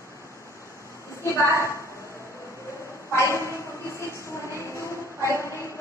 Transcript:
इसके बाद 546, 202, 500।